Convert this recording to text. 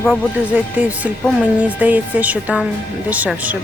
Треба буде зайти в Сільпо, мені здається, що там дешевше.